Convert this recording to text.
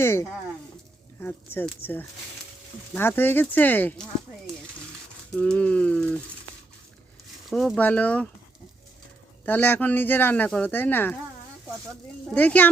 হ্যাঁ। আচ্ছা আচ্ছা, ভাত হয়ে গেছে? ভাত হয়ে গেছে। হুম, খুব ভালো। তাহলে এখন নিজে রান্না করো, তাই না? হ্যাঁ, কতদিন। দেখি।